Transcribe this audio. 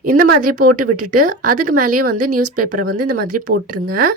இந்த மாதிரி போட்டு விட்டுட்டு அதுக்கு மேலேயே வந்து நியூஸ் பேப்பரை வந்து இந்த மாதிரி போட்டுருங்க.